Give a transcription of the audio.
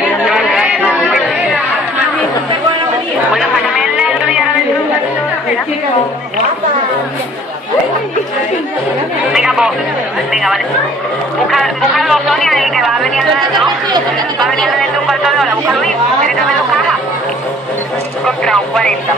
Bueno, sácame el negro y ahora dentro. Venga, pues. Venga, vale. Búscalo, Sonia, el que va a venir ahora, ¿no? Va a venir dentro de un cuarto de hora. Búscalo bien. Tiene que haber dos cajas. Contra un 40.